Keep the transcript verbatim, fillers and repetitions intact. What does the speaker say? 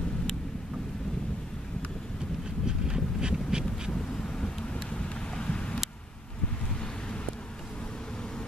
(no speech)